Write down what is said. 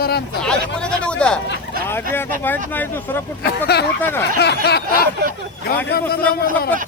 आधी कोणीकडे होता? आधी आता माहित नाही, दुसरा कुठला पक्ष होता का? आधी दुसरा कुठला पक्ष?